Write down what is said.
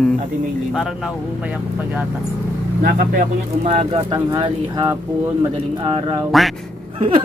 Ate Maylin. Parang nauumay ako pag gatas. Nakape ako niyan umaga, tanghali, hapon, madaling araw.